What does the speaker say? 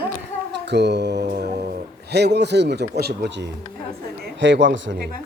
그 해광스님을 좀 꼬셔보지. 해광스님.